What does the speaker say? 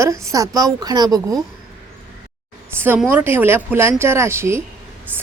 तर सातवा उखाणा बघू. समोर ठेवल्या फुलांच्या राशी.